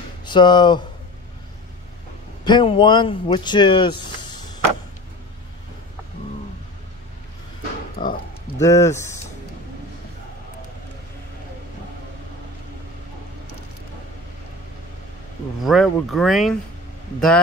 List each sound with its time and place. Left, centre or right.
0.2 s speech: centre
2.4 s speech: centre
8.0 s a sound: centre
8.5 s speech: centre
15.6 s speech: centre